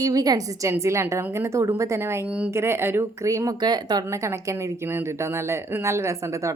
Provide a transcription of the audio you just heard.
Creamy കൺസിസ്റ്റൻസിയിലാണ് കേട്ടോ. നമുക്കിങ്ങനെ തൊടുമ്പോൾ തന്നെ ഭയങ്കര ഒരു ക്രീമൊക്കെ തൊടുന്ന കണക്ക് തന്നെ ഇരിക്കുന്നുണ്ട് കേട്ടോ. നല്ല നല്ല രസമുണ്ട്.